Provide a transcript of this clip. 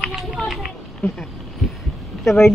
Sabay.